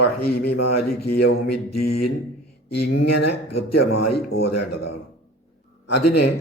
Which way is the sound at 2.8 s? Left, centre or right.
Left.